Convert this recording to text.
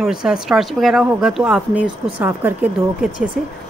थोड़ा सा स्टार्च वगैरह होगा तो आपने उसको साफ़ करके धो के अच्छे से।